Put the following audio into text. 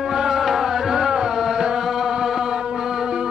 મારા રામ.